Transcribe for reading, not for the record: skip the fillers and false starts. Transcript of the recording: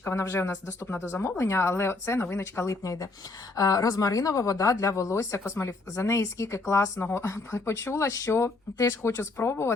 Вона вже у нас доступна до замовлення, але це новиночка липня йде. Розмаринова вода для волосся Космоліф. За неї скільки класного почула, що теж хочу спробувати.